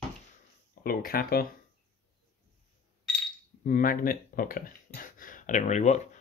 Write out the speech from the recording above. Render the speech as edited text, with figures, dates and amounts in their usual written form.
A little capper. Magnet. Okay, that didn't really work.